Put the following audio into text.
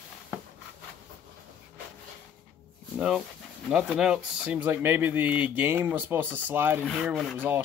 Nope, nothing else. Seems like maybe the game was supposed to slide in here when it was all